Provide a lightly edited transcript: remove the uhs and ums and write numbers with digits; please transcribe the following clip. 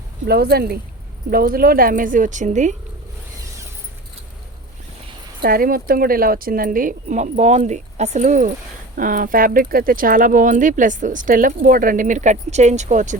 Blouse అండి, బ్లౌజ్లో damage వచ్చింది. శారీ మొత్తం కూడా ఇలా వచ్చిందండి. బాగుంది అసలు. ఫ్యాబ్రిక్ అయితే చాలా బాగుంది. ప్లస్ స్టెల్లఫ్ బోర్డర్ అండి, మీరు కట్ చేయించుకోవచ్చు.